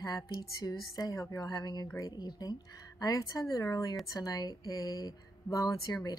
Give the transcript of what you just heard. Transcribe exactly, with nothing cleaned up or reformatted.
Happy Tuesday. Hope you're all having a great evening. I attended earlier tonight a volunteer meeting.